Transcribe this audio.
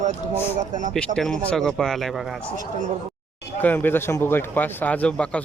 Piston सगळं पळालाय बघा आज. कळंबीचा शंभू गटपास आज. बाका.